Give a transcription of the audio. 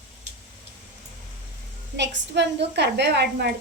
Next ಬಂದು ಕರ್ಬೇವು add.